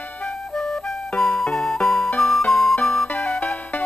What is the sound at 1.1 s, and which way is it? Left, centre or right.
Music, centre.